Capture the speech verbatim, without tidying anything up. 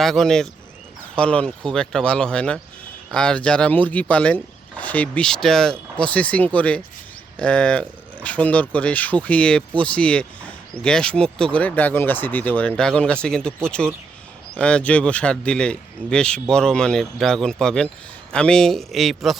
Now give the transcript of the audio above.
ড্রাগনের ফলন খুব একটা ভালো হয় না। আর যারা মুরগি পালেন, সেই বিষটা প্রসেসিং করে সুন্দর করে শুকিয়ে পচিয়ে গ্যাস মুক্ত করে ড্রাগন গাছে দিতে পারেন। ড্রাগন গাছে কিন্তু প্রচুর জৈব সার দিলে বেশ বড় মানের ড্রাগন পাবেন। আমি এই প্রথম।